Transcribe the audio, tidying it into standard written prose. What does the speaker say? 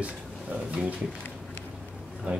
Guinea pig.